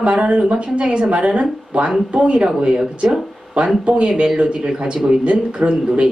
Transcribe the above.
말하는 음악 현장에서 말하는 완뽕이라고 해요. 그죠? 완뽕의 멜로디를 가지고 있는 그런 노래.